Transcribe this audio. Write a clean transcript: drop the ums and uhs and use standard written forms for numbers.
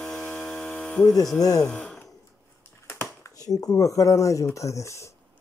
無理ですね。真空がかからない状態です。